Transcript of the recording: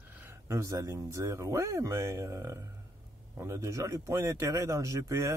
Là, vous allez me dire, ouais, mais on a déjà les points d'intérêt dans le GPS.